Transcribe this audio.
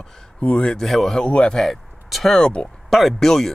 who have had terrible, probably billions.